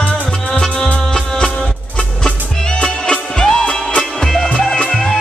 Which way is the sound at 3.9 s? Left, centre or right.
Centre.